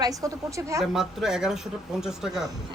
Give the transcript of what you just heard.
Price কত পড়ছে ভাইয়া? এটা মাত্র 1150 টাকা।